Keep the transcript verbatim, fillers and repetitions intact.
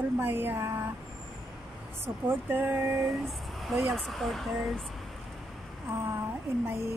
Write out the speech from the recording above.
My uh, supporters, loyal supporters uh, in my.